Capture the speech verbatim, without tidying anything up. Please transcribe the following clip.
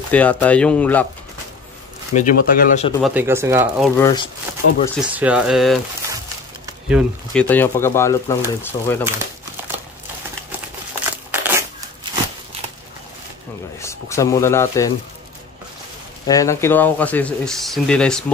Ito yata yung lock. Medyo matagal na siya dumating kasi nga over, overseas siya. And yun, kita nyo ang pagkabalot ng lens. Okay naman. Ayan guys, buksan muna natin. And ang kinuha ko kasi is, is hindi na smoke.